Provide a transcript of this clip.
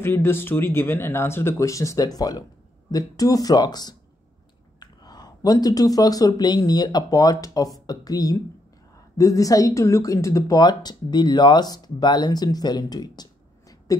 Read the story given and answer the questions that follow. The two frogs. One to two frogs were playing near a pot of a cream. They decided to look into the pot. They lost balance and fell into it. They